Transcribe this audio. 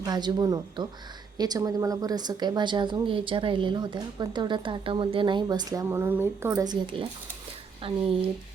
भाजी बनवतो. याच्यामध्ये मला बरंचसं काही भाज्या अजून घ्यायच्या राहिलेल्या होत्या, पण तेवढ्या ताटामध्ये नाही बसल्या म्हणून मी थोड्याच घेतल्या. आणि.